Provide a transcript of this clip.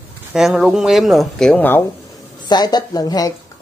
Ha, lúng yếm rồi, kiểu mẫu size tích lần hai.